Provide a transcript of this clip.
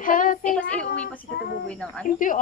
Tapos iuwi pa si Tito Buboy ng ano? Hindi.